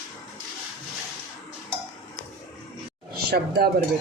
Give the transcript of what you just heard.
ಶಬ್ದ ಬರಬೇಕು.